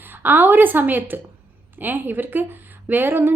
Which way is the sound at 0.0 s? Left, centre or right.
Right.